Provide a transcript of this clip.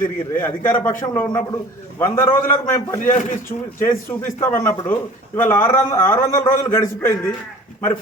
తిరిగిర్రే. అధికార పక్షంలో ఉన్నప్పుడు 100 రోజులకు మేము పని చేసి చూపిస్తామన్నప్పుడు ఇవాళ 600 రోజులు గడిచిపోయింది. మరి.